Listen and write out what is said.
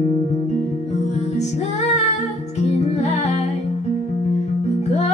Well, it's looking like we're